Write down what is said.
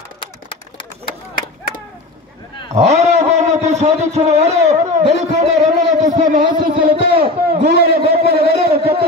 ఆరో బహుమతి సాధించిన వారు వెలుకొండ రంగనాథ స్వామి ఆశీస్సులతో గువ్వల గోపాల గారు.